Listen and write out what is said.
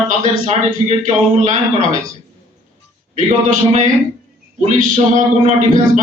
তাদের সার্টিফিকেটকে অবমূল্যায়ন করা হয়েছে। বিগত সময়ে পুলিশ সহ কোনো ডিফেন্স।